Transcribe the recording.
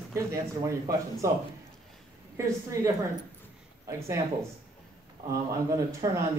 Here's the answer to one of your questions. So here's three different examples. I'm going to turn on